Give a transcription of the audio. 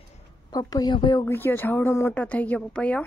પપૈયો ભાઈ ઉગી ગયો છે, આવડો મોટો થઈ ગયો પપૈયો.